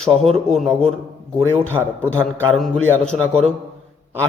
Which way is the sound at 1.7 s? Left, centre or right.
Right.